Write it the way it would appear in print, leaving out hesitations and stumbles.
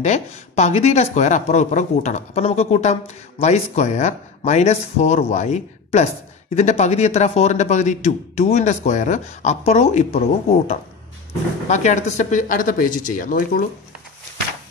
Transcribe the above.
പകുതിയുടെ സ്ക്വയർ അപ്പുറവും ഇപ്പുറം കൂട്ടണം. അപ്പം നമുക്ക് കൂട്ടാം. Y square minus 4y plus ഇതിന്റെ പകുതി എത്ര? ഫോറിന്റെ പകുതി 2, 2-ന്റെ സ്ക്വയർ അപ്പുറവും ഇപ്പുറവും കൂട്ടണം. ബാക്കി അടുത്ത സ്റ്റെപ്പ് അടുത്ത പേജ് ചെയ്യാം, നോക്കിക്കോളൂ.